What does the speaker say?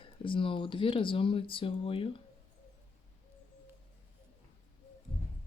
Знову дві разом лицьовою.